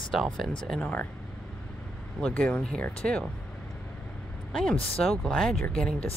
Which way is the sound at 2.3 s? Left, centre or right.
Centre.